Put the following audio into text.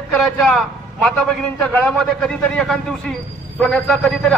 शेतकऱ्याच्या माता भगिनींच्या गळ्यामध्ये कधीतरी एखाद दिवशी सोन्याचा कधीतरी.